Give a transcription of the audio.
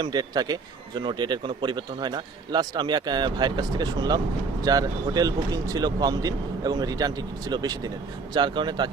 Date থাকে, জন্য ডেটের কোনো পরিবর্তন হয় না। লাস্ট আমি এক ভাইয়ের কাছ থেকে শুনলাম, যার হোটেল বুকিং ছিল কম দিন এবং রিটার্ন টিকিট ছিল বেশি দিনের, যার কারণে তাকে।